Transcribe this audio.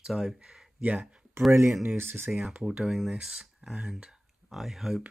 So yeah, brilliant news to see Apple doing this, and I hope